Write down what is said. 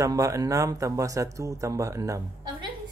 Tambah 6 tambah 1 tambah 6.